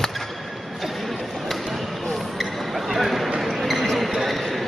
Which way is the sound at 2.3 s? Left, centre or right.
Centre.